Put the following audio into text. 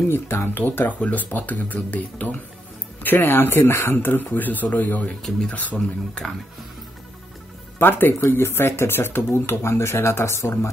Ogni tanto, oltre a quello spot che vi ho detto, ce n'è anche un altro in cui ci sono io che mi trasformo in un cane. A parte quegli effetti a un certo punto quando c'è la trasformazione.